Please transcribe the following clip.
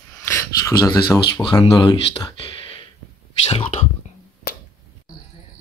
Scusate, stavo sfocando la vista. Vi saluto.